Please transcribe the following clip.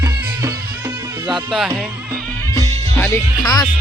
जातं आहे आणि खास.